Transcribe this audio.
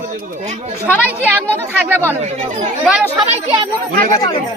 সবাই কি একমত থাকবে বলো? বলো, সবাই কি একমত থাকবে বলো?